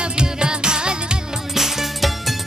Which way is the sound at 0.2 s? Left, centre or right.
Right.